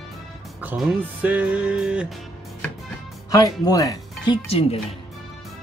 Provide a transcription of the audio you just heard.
完成。はい、もうね、キッチンでね。